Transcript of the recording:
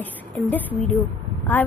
In this video, I